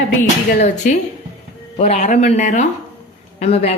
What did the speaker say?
அப்படி இடிகளை வச்சு ஒரு அரை மணி நேரம் நம்ம வேக.